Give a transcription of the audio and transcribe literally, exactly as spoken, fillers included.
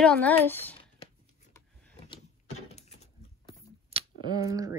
On those. Orange.